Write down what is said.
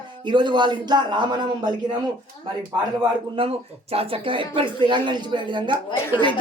ఈరోజు వాళ్ళ ఇంట్లో రామనామం పలికినాము, మరి పాటలు పాడుకున్నాము. చాలా చక్కగా ఎప్పటికి స్థిరంగా నిలిచిపోయే విధంగా.